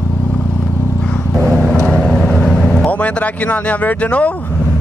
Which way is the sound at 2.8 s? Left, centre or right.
Left.